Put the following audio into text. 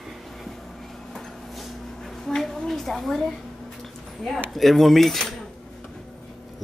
Wait, let me use that water. Yeah. Everyone meet.